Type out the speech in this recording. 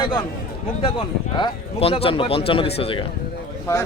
55 55 দিচ্ছে জায়গা।